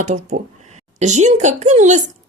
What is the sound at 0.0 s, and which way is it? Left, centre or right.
A woman's voice, right.